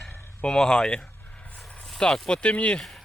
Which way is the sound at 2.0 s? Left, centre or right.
Centre.